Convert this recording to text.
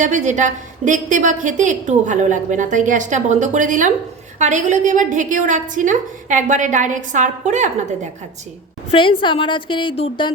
যাবে, যেটা দেখতে বা খেতে একটুও ভালো লাগবে না। তাই গ্যাসটা বন্ধ করে দিলাম। আর এগুলোকে এবার ঢেকেও রাখছি না, একবারে ডাইরেক্ট সার্ভ করে আপনাদের দেখাচ্ছি। ফ্রেন্ডস, আমার আজকের এই দুর্দান্ত